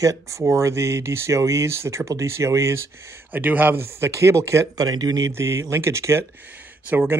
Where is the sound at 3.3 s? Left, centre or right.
Right.